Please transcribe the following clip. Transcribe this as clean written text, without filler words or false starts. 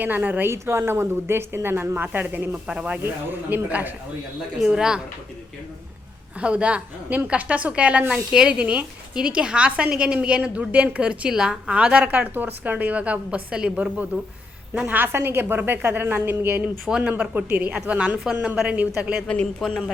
ನಾನು ರೈತರು ಅನ್ನೋ ಒಂದು ಉದ್ದೇಶದಿಂದ ನಾನು ಮಾತಾಡಿದೆ ನಿಮ್ಮ ಪರವಾಗಿ. ನಿಮ್ಮ ಕಷ್ಟ ಇವರಾ? ಹೌದಾ? ನಿಮ್ಮ ಕಷ್ಟ ಸುಖ ಎಲ್ಲ ನಾನು ಕೇಳಿದ್ದೀನಿ. ಇದಕ್ಕೆ ಹಾಸನಿಗೆ ನಿಮಗೇನು ದುಡ್ಡೇನು ಖರ್ಚಿಲ್ಲ. ಆಧಾರ್ ಕಾರ್ಡ್ ತೋರಿಸ್ಕೊಂಡು ಇವಾಗ ಬಸ್ಸಲ್ಲಿ ಬರ್ಬೋದು. ನಾನು ಹಾಸನಿಗೆ ಬರಬೇಕಾದ್ರೆ ನಾನು ನಿಮಗೆ ನಿಮ್ಮ ಫೋನ್ ನಂಬರ್ ಕೊಟ್ಟಿರಿ, ಅಥವಾ ನನ್ನ ಫೋನ್ ನಂಬರೇ ನೀವು ತಗೊಳ್ಳಿ ಅಥವಾ ನಿಮ್ಮ ಫೋನ್ ನಂಬರ್.